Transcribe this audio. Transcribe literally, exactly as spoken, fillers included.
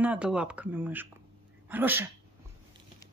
Надо лапками мышку. Мароша!